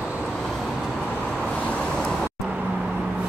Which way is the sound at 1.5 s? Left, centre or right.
Centre.